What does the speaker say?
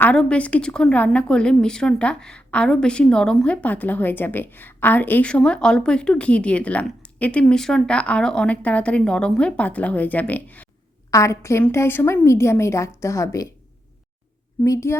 আরও বেশ কিছুক্ষণ রান্না করলে মিশ্রণটা আরও বেশি নরম হয়ে পাতলা হয়ে যাবে। আর এই সময় অল্প একটু ঘি দিয়ে দিলাম, এতে মিশ্রণটা আরও অনেক তাড়াতাড়ি নরম হয়ে পাতলা হয়ে যাবে। আর ফ্লেমটা এই সময় মিডিয়ামেই রাখতে হবে। মিডিয়াম।